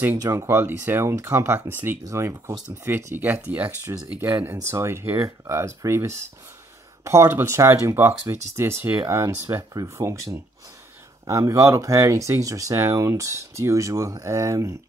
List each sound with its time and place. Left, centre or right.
0.2 s speech: right
4.6 s speech: right
11.2 s speech: right